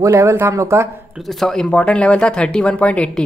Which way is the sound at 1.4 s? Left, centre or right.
Centre.